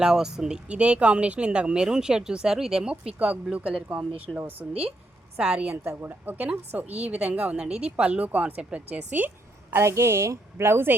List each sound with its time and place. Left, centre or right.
0.0 s speech: centre
4.3 s speech: centre
6.0 s speech: right
9.6 s a woman's voice: right